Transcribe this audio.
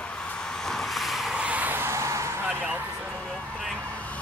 Dann die Autos noch mal abdrehen.